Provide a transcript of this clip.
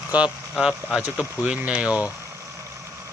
앞 아직도 보이네요.